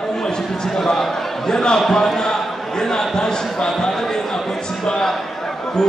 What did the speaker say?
Al'ummar shi ta ci gaba, yana kwana yana tashi ba tare da yana bacci ba. To.